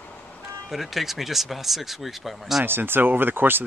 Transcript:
But it takes me just about 6 weeks by myself. Nice. And so over the course of